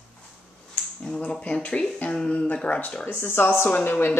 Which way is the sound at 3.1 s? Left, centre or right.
Left.